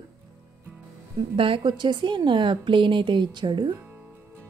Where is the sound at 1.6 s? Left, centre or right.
Right.